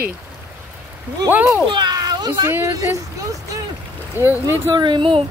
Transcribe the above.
Whoa! You see this? You need to remove.